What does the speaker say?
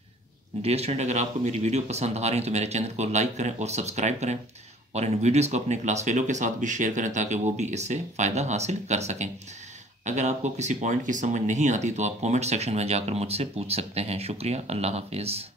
Dear student, अगर आपको मेरी वीडियो पसंद आ रही है तो मेरे चैनल को लाइक करें और सब्सक्राइब करें और इन वीडियोस को अपने क्लास फेलो के साथ भी शेयर करें ताकि वो भी इससे फ़ायदा हासिल कर सकें। अगर आपको किसी पॉइंट की समझ नहीं आती तो आप कमेंट सेक्शन में जाकर मुझसे पूछ सकते हैं। शुक्रिया, अल्लाह हाफिज़।